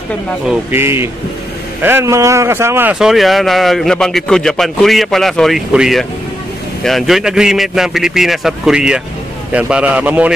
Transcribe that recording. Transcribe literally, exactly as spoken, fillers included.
Natin. Okay. Ayan mga kasama, sorry ha, na, nabanggit ko Japan. Korea pala, sorry, Korea. Yan, joint agreement ng Pilipinas at Korea. Yan, para mamonitor.